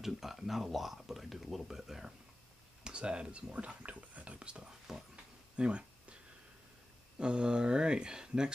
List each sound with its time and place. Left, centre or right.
0.0 s speech: centre
2.8 s speech: centre
5.1 s a sound: right
7.2 s speech: centre